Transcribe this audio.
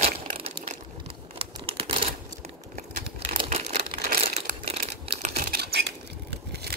(no speech)